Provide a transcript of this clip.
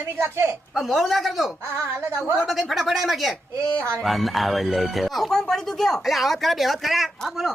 Minute લાગશે. પણ મોડું ના કરતો. હા, હાલ જ આવું. તું બોલ બકીને ફટાફટ આય મારા ઘેર. એ હા. 1 hour later. હું કોણ પડી તું કયો? એટલે આવાજ ખરા, બે વાત ખરા. હા, બોલો.